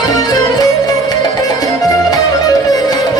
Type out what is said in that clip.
(no speech)